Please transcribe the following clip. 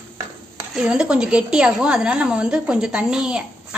இது வந்து கொஞ்சம் கெட்டியாகும், அதனால நம்ம வந்து கொஞ்சம் தண்ணி.